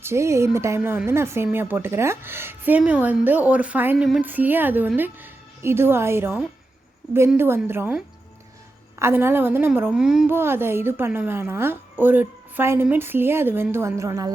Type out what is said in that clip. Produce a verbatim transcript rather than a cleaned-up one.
இந்த டைமில் வந்து நான் சேமியா போட்டுக்கிறேன். சேமியா வந்து ஒரு ஃபைவ் நிமிட்ஸ்லேயே அது வந்து இதுவாயிரும், வெந்து வந்துடும். அதனால் வந்து நம்ம ரொம்ப அதை இது பண்ண வேணாம். ஒரு ஃபைவ் நிமிட்ஸ்லேயே அது வெந்து வந்துடும் நல்லா.